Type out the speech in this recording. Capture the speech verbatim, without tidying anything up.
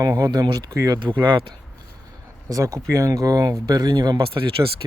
Samochodem użytkuję od dwóch lat. Zakupiłem go w Berlinie w ambasadzie czeskiej.